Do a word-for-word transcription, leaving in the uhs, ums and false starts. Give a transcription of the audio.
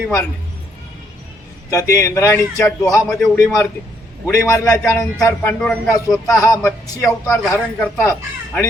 मारणे. तर ते इंद्रायणीच्या डोहामध्ये उडी मारते. उडी मारल्याच्या नंतर पांडुरंगा स्वतः मच्छी अवतार धारण करतात आणि.